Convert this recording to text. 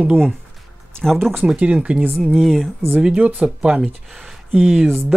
Думаю, а вдруг с материнкой не заведется память и